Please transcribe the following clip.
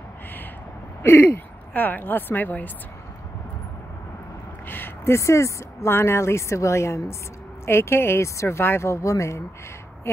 Oh, I lost my voice. This is Lana Lisa Williams, aka Survival Woman.